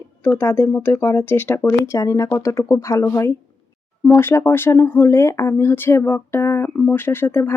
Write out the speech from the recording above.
তো তাদের মতোই করার চেষ্টা করি, জানি না কতটুকু ভালো হয়। মশলা কষানো হলে আমি হচ্ছে বকটা মশলার সাথে।